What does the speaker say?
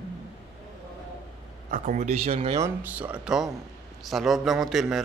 Accommodation ngayon. So ito, sa loob ng hotel.